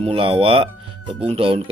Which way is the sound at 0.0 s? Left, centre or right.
Right.